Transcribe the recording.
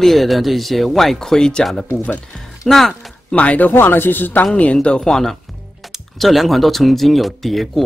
列的这些外盔甲的部分。那买的话呢，其实当年的话呢，这两款都曾经有跌过。